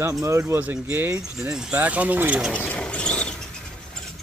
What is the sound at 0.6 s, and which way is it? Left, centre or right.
Speech, right.